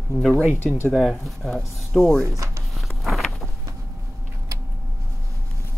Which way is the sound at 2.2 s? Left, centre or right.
Right.